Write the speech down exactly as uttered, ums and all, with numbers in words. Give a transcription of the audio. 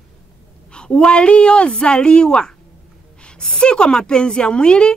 Waliozaliwa si kwa mapenzi ya mwili.